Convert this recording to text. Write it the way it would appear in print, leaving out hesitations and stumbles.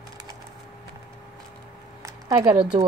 I gotta do